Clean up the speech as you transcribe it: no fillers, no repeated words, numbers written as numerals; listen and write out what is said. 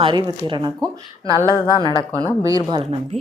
அறிவு திறனுக்கும் நல்லது தான் நடக்கும்னு பீர்பாலை நம்பி.